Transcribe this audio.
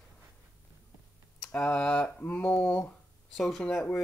More social network.